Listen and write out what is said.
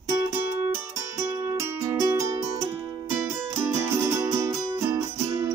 (no speech)